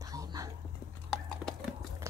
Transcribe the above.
Qiimaha.